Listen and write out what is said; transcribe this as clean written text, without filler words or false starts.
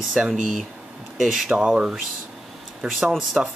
70-ish dollars. They're selling stuff.